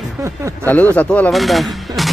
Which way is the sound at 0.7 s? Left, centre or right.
Left.